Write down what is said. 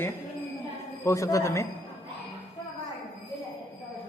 पाहू शकता तुम्ही.